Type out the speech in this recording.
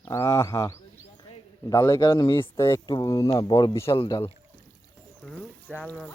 আহা, ডালের কারণে মিস, তাই একটু না বড় বিশাল ডাল।